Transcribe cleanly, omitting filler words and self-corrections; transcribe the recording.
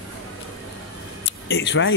It's right.